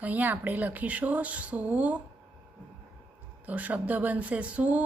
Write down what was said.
અહીંયા આપણે લખીશું સુ, તો શબ્દ બનશે સુ.